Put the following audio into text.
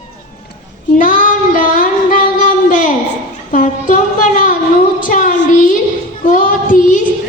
நான் தான் ரகம்பர். 19ஆம் நூற்றாண்டில் கோத்திஸ்.